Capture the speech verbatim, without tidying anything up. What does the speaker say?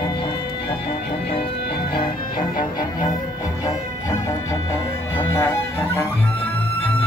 (no speech)